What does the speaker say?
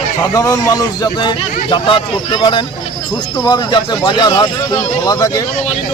সাধারণ মানুষ যাতে যাতায়াত করতে পারেন, সুষ্ঠুভাবে যাতে বাজার হাট স্কুল খোলা থাকে।